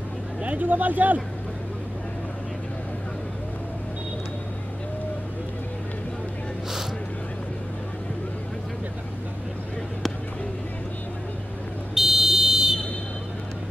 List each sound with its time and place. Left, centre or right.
0.4 s speech: right
11.9 s buzzer: centre